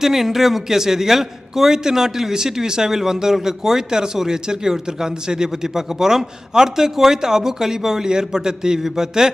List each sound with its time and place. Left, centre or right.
0.0 s a man's voice: centre